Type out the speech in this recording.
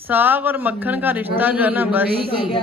साग और मक्खन का रिश्ता जो है ना, बस।